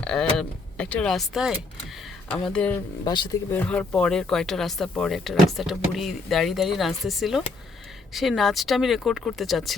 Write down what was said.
একটা রাস্তায় আমাদের বাসা থেকে বের হওয়ার পরের কয়েকটা রাস্তা পরে একটা রাস্তাটা বুড়ি দাঁড়িয়ে দাঁড়িয়ে নাচতেছিল, সেই নাচটা আমি রেকর্ড করতে চাচ্ছিলাম।